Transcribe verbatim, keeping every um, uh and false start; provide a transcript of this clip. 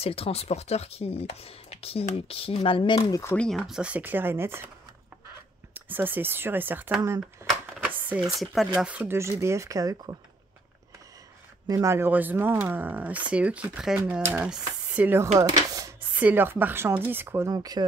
C'est le transporteur qui, qui, qui malmène les colis, hein. Ça, c'est clair et net. Ça, c'est sûr et certain même. C'est pas de la faute de G B F K E, quoi. Mais malheureusement, euh, c'est eux qui prennent... Euh, c'est leur, euh, c'est leur marchandise, quoi. Donc... Euh,